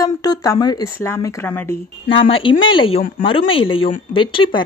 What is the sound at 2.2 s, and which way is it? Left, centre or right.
Speech, left.